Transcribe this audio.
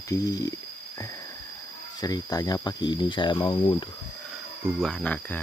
Jadi ceritanya pagi ini saya mau ngunduh buah naga.